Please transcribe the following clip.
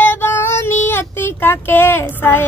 बानियत का कैसा।